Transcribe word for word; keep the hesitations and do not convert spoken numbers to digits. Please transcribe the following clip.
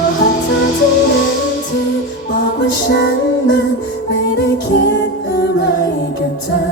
หกเธอทั้งนั้นที่บอกว่าฉันนั้นไม่ได้คิดอะไรกับเธอ。